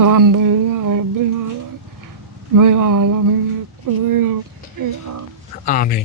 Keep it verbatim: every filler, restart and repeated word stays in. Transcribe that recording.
আলহামদুলিল্লাহ রাব্বিল আলামিন। আমিন।